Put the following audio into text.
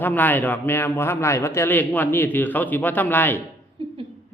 ทำลายดอกแม่บ่ทำลายว่าแต่เลขงวดนี้ถือเขาสิบ่ทำลาย